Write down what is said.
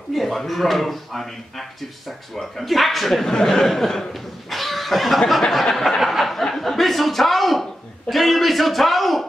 By pro, I mean active sex worker. Action! Mistletoe! Get your mistletoe!